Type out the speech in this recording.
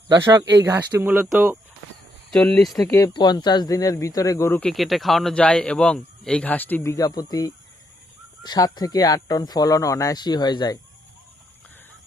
দর্শক, এই ঘাসটি মূলত 40 থেকে 50 দিনের ভিতরে গরুকে কেটে খাওয়ানো যায় এবং এই ঘাসটি বিঘা প্রতি 7 থেকে 8 টন ফলন অনায়াসই হয়ে যায়।